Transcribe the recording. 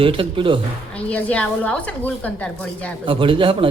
હેઠ જ પીડ્યો છે. અહીંયા જે આ ઓલો આવશે ને ગુલકંદ તાર ભળી જાય. આ ભળી જાય પણ.